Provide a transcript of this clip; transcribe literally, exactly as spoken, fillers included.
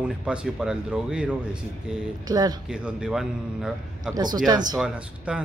Un espacio para el droguero, es decir, que, Claro. que es donde van acopiadas todas las sustancias.